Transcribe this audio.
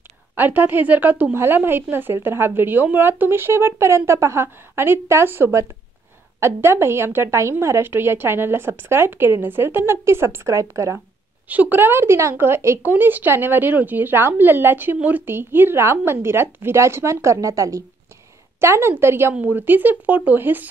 अर्थात हे जर का तुम्हाला माहीत नसेल तर हा व्हिडिओ मुळात तुम्ही शेवटपर्यंत पहा आणि त्याचसोबत अद्यापही आमच्या टाइम महाराष्ट्र या चॅनलला सबस्क्राईब केले नसेल तर नक्की सबस्क्राईब करा. शुक्रवार दिनांक 19 जानेवारी रोजी रामलल्लाची मूर्ती ही राम मंदिरात विराजमान करण्यात आली. त्यानंतर या मूर्तीचे फोटो हे